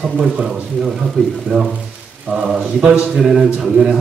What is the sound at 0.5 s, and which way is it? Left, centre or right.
A man's voice, centre.